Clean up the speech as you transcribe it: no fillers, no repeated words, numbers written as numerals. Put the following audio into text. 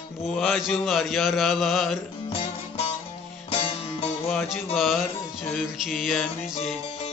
Bu acılar yaralar, bu acılar Türkiye'mizi.